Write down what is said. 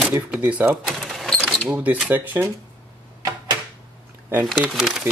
Lift this up, remove this section and take this